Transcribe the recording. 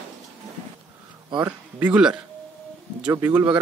और बिगुलर, जो बिगुल वगैरह।